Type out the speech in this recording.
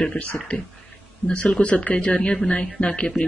कर सकते। नस्ल को सदका जारिया बनाएं, ना कि अपनी।